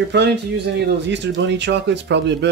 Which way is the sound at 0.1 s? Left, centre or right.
Right.